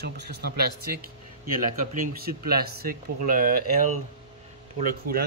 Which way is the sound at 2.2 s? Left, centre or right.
Right.